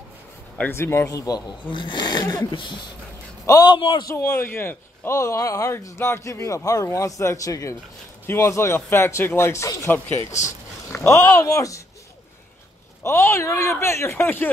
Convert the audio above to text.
I can see Marshall's butthole. Oh, Marshall won again. Oh, Heinrich is not giving up. Heinrich wants that chicken. He wants like a fat chick likes cupcakes. Oh, Marshall. Oh, you're gonna get bit. You're gonna get.